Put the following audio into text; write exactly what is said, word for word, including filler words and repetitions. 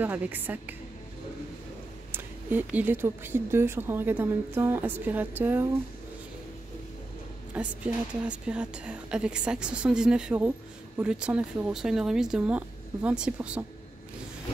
Avec sac. Et il est au prix de, je suis en train de regarder en même temps, aspirateur, aspirateur, aspirateur, avec sac, soixante-dix-neuf euros au lieu de cent neuf euros, soit une remise de moins vingt-six pour cent.